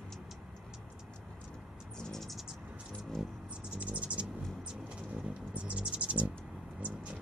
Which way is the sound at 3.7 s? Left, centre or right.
Right.